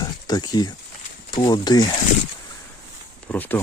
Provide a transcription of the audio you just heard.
Такі плоди. Просто.